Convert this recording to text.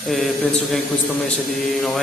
E penso che in questo mese di novembre.